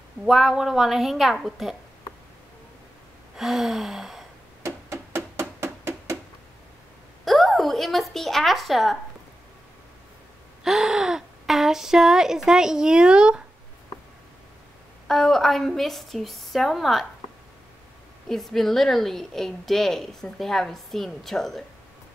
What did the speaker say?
Why would I want to hang out with it? Ooh, it must be Assha. Assha, is that you? Oh, I missed you so much. It's been literally a day since they haven't seen each other.